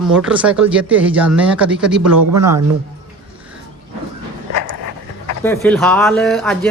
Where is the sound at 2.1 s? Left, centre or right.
Right.